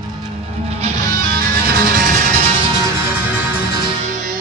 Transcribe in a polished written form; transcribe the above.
(no speech)